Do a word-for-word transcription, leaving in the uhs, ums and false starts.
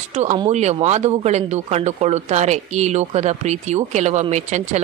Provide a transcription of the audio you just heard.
ಅಮೂಲ್ಯವಾದವುಗಳೆಂದು ಕಂಡುಕೊಳ್ಳುತ್ತಾರೆ. ಈ ಲೋಕದ ಪ್ರೀತಿಯು ಕೆಲವೊಮ್ಮೆ ಚಂಚಲ.